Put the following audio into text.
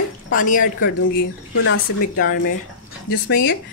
पानी ऐड कर दूंगी मुनासिब मिकदार में, जिसमें ये।